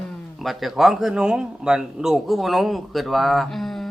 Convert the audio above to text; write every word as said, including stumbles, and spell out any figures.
บัดเจ้าของคือนุ่งบัดลูกคือบ่นุ่งคิดว่า อืม